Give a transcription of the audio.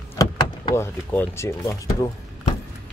Wah, dikunci Mas Bro.